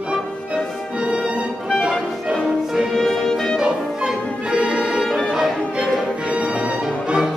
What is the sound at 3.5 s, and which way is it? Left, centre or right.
Music, centre.